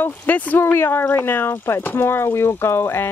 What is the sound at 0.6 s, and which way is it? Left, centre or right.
Speech, left.